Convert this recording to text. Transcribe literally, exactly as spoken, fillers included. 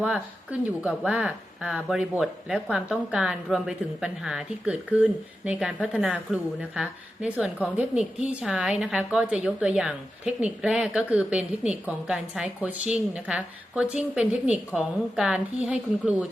ว่าขึ้นอยู่กับว่าบริบทและความต้องการรวมไปถึงปัญหาที่เกิดขึ้นในการพัฒนาครูนะคะ ในส่วนของเทคนิคที่ใช้นะคะ ก็จะยกตัวอย่างเทคนิคแรกก็คือเป็นเทคนิคของการใช้ coaching นะคะ coaching เป็นเทคนิคของการที่ให้คุณครู